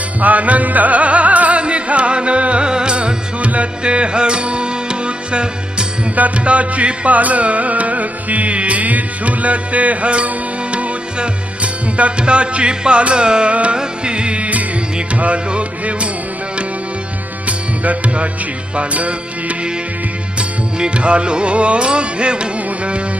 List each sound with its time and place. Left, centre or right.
0.2 s music: right
17.4 s music: right
20.7 s music: right